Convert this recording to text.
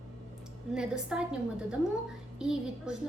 Недостатньо, ми додамо і відповідно.